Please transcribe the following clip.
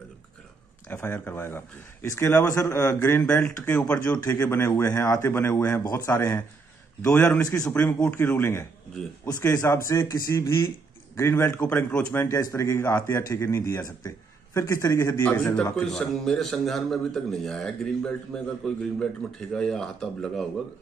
उनके खिलाफ। एफआईआर करवाएगा। इसके अलावा sir, green belt के ऊपर जो ठेके बने हुए हैं, आते बने हुए हैं, बहुत सारे हैं। 2019 की सुप्रीम कोर्ट की रूलिंग है जी, उसके हिसाब से किसी भी ग्रीन बेल्ट के ऊपर इंक्रोचमेंट या इस तरीके के आते या ठेके नहीं दिए जा सकते। फिर किस तरीके से दिए गए सर? अभी तक कोई मेरे संज्ञान में अभी तक नहीं आया है। ग्रीन बेल्ट में अगर कोई ग्रीन बेल्ट में ठेका या हाथा लगा होगा।